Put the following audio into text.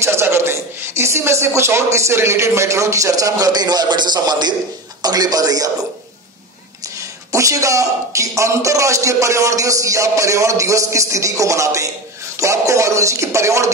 चर्चा करते हैं। इसी में से कुछ और इससे रिलेटेड मैटरों की चर्चा हम करते हैं एनवायरमेंट से संबंधित। अगले बात आइए आप लोग पूछिएगा कि अंतरराष्ट्रीय पर्यावरण दिवस या पर्यावरण दिवस किस तिथि को मनाते हैं, तो आपको मालूम है कि पर्यावरण।